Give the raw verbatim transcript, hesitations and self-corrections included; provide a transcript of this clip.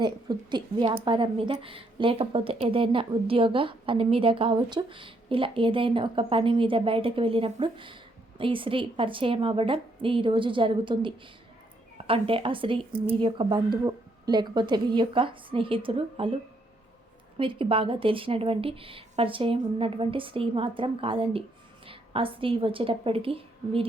వృత్తి వ్యాపారం మీద లేకపోతే ఏదైనా ఉద్యోగ పని మీద కావచ్చు. ఇలా ఏదైనా ఒక పని మీద బయటకు వెళ్ళినప్పుడు ఈ స్త్రీ పరిచయం అవ్వడం ఈరోజు జరుగుతుంది. అంటే ఆ స్త్రీ వీరి యొక్క బంధువు లేకపోతే వీరి యొక్క స్నేహితులు వాళ్ళు వీరికి బాగా తెలిసినటువంటి పరిచయం ఉన్నటువంటి స్త్రీ మాత్రం కాదండి. ఆ స్త్రీ వచ్చేటప్పటికి వీరి.